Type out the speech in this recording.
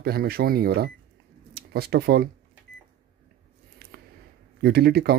पे हमें शो नहीं हो रहा। First of all utility count।